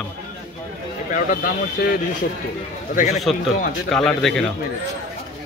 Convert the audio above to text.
এই প্যারোটার দাম হচ্ছে 270। 270। কালার দেখে নাও।